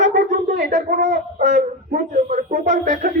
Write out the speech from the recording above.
পর্যন্ত এটার কোনো প্রপার ব্যাখ্যা।